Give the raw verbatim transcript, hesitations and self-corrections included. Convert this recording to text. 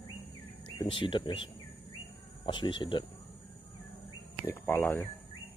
Ini sidat ya, asli sidat. Ini kepalanya.